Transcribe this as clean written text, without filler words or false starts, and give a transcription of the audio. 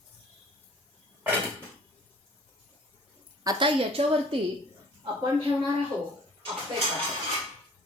आता याच्यावरती आपण ठेवणार आहोत आप्पे पात्र.